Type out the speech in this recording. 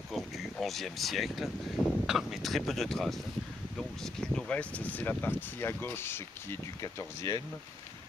Encore du XIe siècle, mais très peu de traces. Donc ce qu'il nous reste, c'est la partie à gauche qui est du XIVe.